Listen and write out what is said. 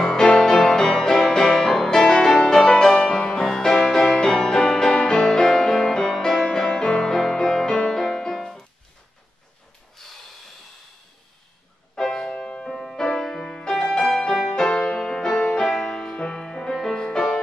(no speech)